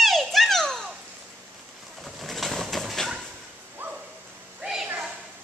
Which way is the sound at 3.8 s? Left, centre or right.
Right.